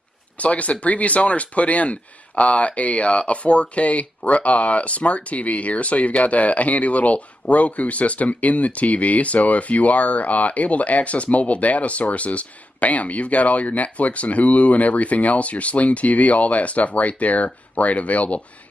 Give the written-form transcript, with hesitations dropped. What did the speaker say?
So like I said, previous owners put in a 4K smart TV here, so you've got a handy little Roku system in the TV. So if you are able to access mobile data sources, bam, you've got all your Netflix and Hulu and everything else, your Sling TV, all that stuff right there, right available.